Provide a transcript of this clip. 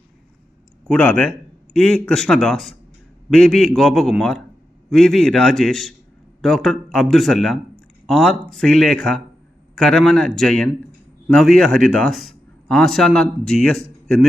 കൂടാതെ E Krishnadas, B B Gopakumar, V V Rajesh, doctor Abdul Salam, R Sreelekha, Karamana Jayan, Navya Haridas, Ashanath GS.